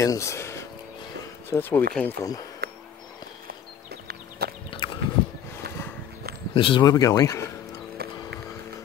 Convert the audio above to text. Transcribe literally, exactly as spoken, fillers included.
So that's where we came from. This is where we're going.